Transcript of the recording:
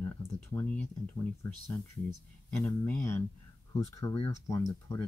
Of the 20th and 21st centuries, and a man whose career formed the prototype.